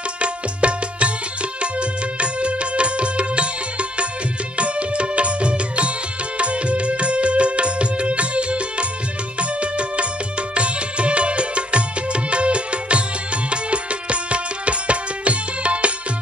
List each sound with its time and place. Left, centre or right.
0.2 s music: right